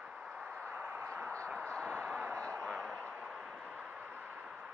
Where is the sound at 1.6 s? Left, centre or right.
Centre.